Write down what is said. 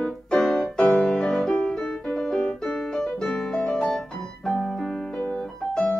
(no speech)